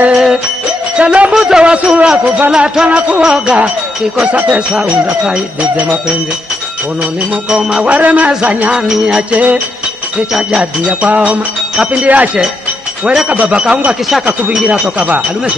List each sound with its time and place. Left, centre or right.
0.1 s music: centre
0.9 s speech: right
7.8 s speech: right
13.3 s speech: right